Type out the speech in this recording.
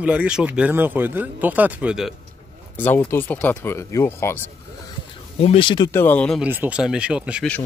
Bularga счёт bermay qo'ydi, to'xtatib qo'ydi. Zavodda o'zi to'xtatib qo'ydi. Yo'q hozir. 15 to'rtta baloni 195 ga 65.